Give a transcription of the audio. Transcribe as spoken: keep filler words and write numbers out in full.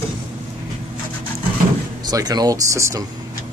It's like an old system.